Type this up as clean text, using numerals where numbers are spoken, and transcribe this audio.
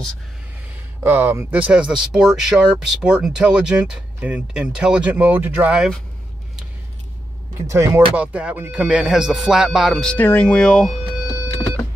This has the Sport Sharp, Sport Intelligent, and Intelligent mode to drive. I can tell you more about that when you come in. It has the flat bottom steering wheel.